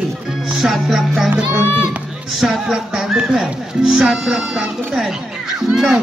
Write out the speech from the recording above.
Shot clock down to 14. Shot clock down to 12. Shot clock down to 10. No.